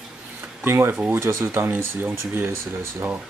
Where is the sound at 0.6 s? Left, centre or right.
Right.